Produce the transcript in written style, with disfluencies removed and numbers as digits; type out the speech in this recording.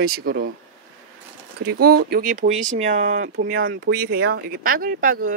식으로. 그리고 여기 보이시면 보면 보이세요? 여기 빠글빠글.